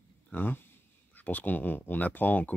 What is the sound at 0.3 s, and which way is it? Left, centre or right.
Speech, left.